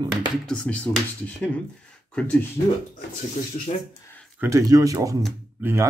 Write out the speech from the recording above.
Und ihr kriegt es nicht so richtig hin, könnt ihr hier, ich zeig euch das schnell, könnt ihr hier euch auch ein Lineal